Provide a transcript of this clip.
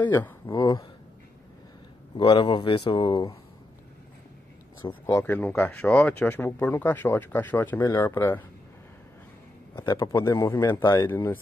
Aí, ó. Agora eu vou ver se eu coloco ele num caixote. Eu acho que eu vou pôr no caixote. O caixote é melhor até pra poder movimentar ele.